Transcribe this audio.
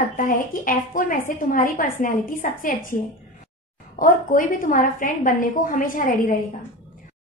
लगता है कि F4 में से तुम्हारी पर्सनैलिटी सबसे अच्छी है और कोई भी तुम्हारा फ्रेंड बनने को हमेशा रेडी रहेगा।